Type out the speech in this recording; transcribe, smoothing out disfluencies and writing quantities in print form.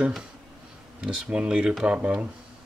This 1 liter pop bottle.